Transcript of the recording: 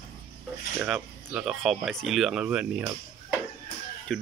นะครับ แล้วก็ขอบใบสีเหลืองนะเพื่อนนี่ครับ จุด